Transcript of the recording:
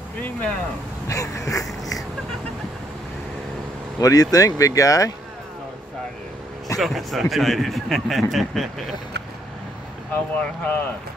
Female. What do you think, big guy? I'm so excited. So excited. I want a hug.